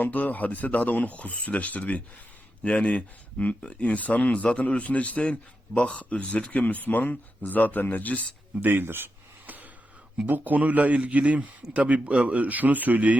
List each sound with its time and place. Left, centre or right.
0.0 s speech: left
8.6 s speech: right
10.2 s a man's voice: right